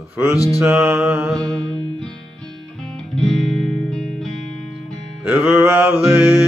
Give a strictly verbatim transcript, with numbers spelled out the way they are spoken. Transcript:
The first time ever I lay.